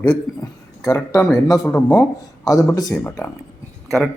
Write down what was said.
அப்படியே கரெக்டாக நம்ம என்ன சொல்கிறோமோ அது மட்டும் செய்ய மாட்டாங்க. கரெக்டாக.